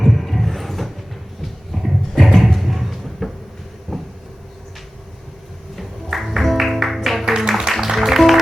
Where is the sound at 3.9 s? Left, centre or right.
Centre.